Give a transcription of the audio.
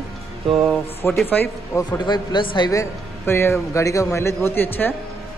तो 45 और 45 plus highway पर यह गाड़ी का माइलेज बहुत ही अच्छा है।